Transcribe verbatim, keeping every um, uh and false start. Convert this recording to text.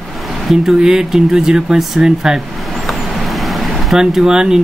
into eight into zero point seven five twenty one.